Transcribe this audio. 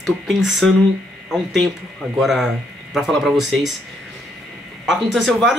Tô pensando há um tempo agora pra falar pra vocês. Aconteceu vários